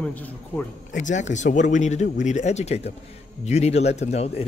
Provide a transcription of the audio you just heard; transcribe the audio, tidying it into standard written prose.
And just recording. Exactly. So what do we need to do? We need to educate them. You need to let them know it.